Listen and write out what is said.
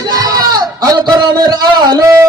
আল কোরআনের আলো।